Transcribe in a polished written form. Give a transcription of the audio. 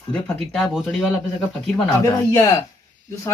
खुदे फकीरटा भोसड़ी वाला पैसा का फकीर बना अबे भैया जो।